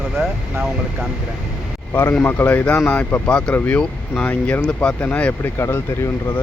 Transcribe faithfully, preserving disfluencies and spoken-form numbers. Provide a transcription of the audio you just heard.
நான் உங்களுக்கு காமிக்கிறேன். பாருங்கள் மக்களை, இதான் நான் இப்போ பார்க்குற வியூ. நான் இங்கேருந்து பார்த்தேன்னா எப்படி கடல் தெரியுன்றதை.